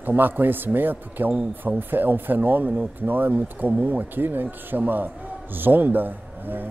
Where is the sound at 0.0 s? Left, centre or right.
Right.